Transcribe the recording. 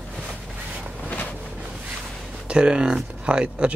Terrain and height.